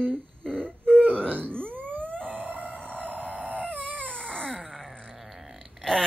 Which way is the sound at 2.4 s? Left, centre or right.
Right.